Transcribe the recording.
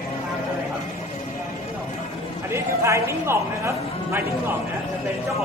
อันนี้คือพายนิ้งหน่องนะครับพายนิ้งหน่องนะจะเป็นเจ้าของ